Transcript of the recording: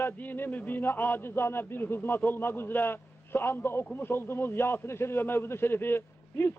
Dini mübine acizane bir hizmet olmak üzere şu anda okumuş olduğumuz Yasin-i Şerif ve Mevlid-i Şerif'i biz